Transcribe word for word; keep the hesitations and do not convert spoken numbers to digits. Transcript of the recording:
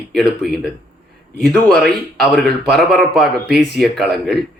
எழுப்புகின்றது. இதுவரை அவர்கள் பரபரப்பாக பேசிய களங்கள்.